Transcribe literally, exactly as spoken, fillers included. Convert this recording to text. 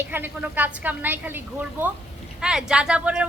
এখানে কোনো কাজ কাম নাই, খালি ঘুরবো। হ্যাঁ, যাযাবরের।